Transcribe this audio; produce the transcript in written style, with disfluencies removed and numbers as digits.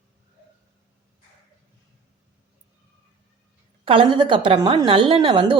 கலந்ததுக்கு அப்புறமா நல்லெண்ணெய் வந்து